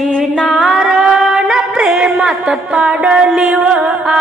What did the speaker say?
नारण प्रेमात पाडली व.